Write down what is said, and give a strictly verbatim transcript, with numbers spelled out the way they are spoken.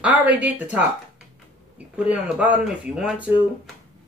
I already did the top. You put it on the bottom if you want to.